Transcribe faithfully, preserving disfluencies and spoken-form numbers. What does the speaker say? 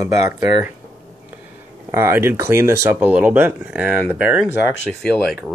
The back there. Uh, I did clean this up a little bit, and the bearings actually feel like